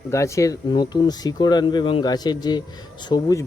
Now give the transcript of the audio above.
গাছের নতুন শিকড় আনবে এবং গাছের যে সবুজ।